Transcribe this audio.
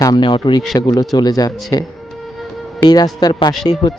সামনে অটোরিকশাগুলো চলে যাচ্ছে। এই রাস্তার পাশেই হচ্ছে।